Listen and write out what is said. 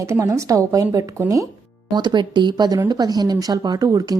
అయితే మనం స్టవ్ పైన పెట్టుకుని మూత పెట్టి 10 నుండి 15 నిమిషాల పాటు.